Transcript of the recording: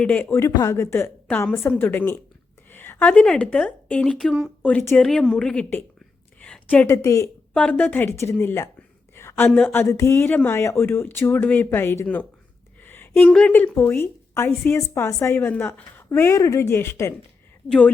ഒരു ഭാഗത്ത് താമസം തുടങ്ങി. അതിനടുത്ത് എനിക്കും ഒരു ചെറിയ മുറി കിട്ടി. ചേട്ടത്തി പർദ്ദ ധരിച്ചിരുന്നില്ല. അന്ന് അത് ധീരമായ ഒരു ചുവടുവയ്പായിരുന്നു. ഇംഗ്ലണ്ടിൽ പോയി ICS പാസ്സായി വന്ന വേറൊരു ജ്യേഷ്ഠൻ ജോലി.